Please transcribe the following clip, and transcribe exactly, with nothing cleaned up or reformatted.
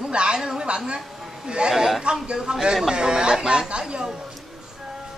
Không lại nó luôn mới bận á. Dễ không chịu không chịu Cái mặc đồ này đẹp mà. Cởi vô.